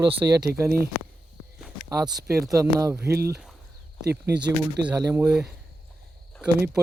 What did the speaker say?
थोडंसं या ठिकाणी आज पेरताना व्हील टिपणीची उलटी झाल्यामुळे कमी.